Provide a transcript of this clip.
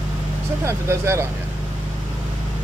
Sometimes it does that on you.